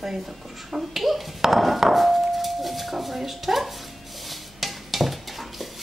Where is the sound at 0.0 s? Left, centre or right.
Centre.